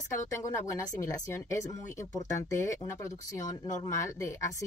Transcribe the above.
Pescado tenga una buena asimilación es muy importante, una producción normal de ácido.